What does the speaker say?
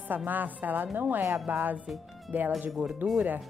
Essa massa, ela não é a base dela de gordura.